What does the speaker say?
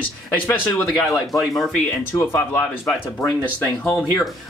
Especially with a guy like Buddy Murphy, and 205 Live is about to bring this thing home here.